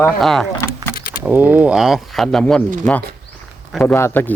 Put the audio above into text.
โอ้ เอาขันน้ำมนต์เนาะ เพิ่นว่าตะกี้